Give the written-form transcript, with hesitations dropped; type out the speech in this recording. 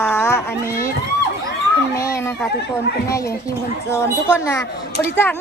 อันนี้ คุณแม่นะคะ ทุกคนคุณแม่อยู่ในทีมคนจน ทุกคนนะบริจาค